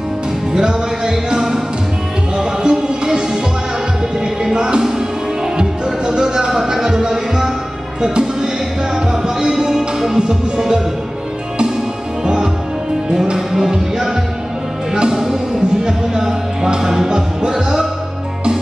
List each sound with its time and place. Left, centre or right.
0.5 s music: right
5.9 s music: right
9.5 s music: centre
10.1 s music: right
13.7 s music: centre
15.8 s music: centre